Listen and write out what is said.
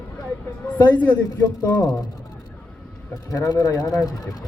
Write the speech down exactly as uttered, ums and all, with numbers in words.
사이즈가 되게 귀엽다. 나 계란 후라이 하나 할 수 있겠다.